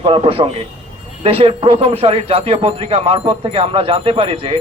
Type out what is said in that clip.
করার প্রসঙ্গে দেশের প্রথম সারির জাতীয় পত্রিকা মারফত থেকে আমরা জানতে পারি যে।